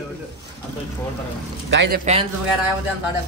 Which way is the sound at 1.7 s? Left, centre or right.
Right.